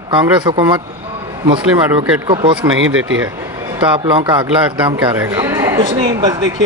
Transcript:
कांग्रेस हुकूमत मुस्लिम एडवोकेट को पोस्ट नहीं देती है तो आप लोगों का अगला इकदाम क्या रहेगा? कुछ नहीं, बस देखिए।